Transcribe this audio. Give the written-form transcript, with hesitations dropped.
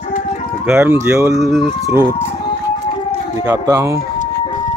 गर्म जल स्रोत दिखाता हूँ।